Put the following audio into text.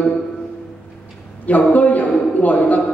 由該隱來特。